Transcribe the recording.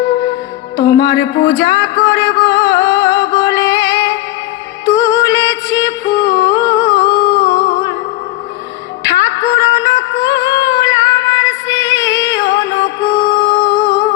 তোমার পূজা করব বলে তুলেছি ফুল, ঠাকুর অনুকূল আমার শ্রী অনুকূল।